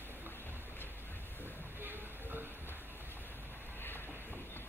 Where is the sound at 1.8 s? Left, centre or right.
Right.